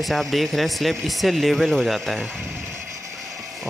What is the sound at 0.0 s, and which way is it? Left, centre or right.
Speech, centre.